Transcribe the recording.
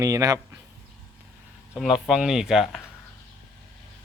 นี้นะครับ สำหรับฝั่งนี้ก็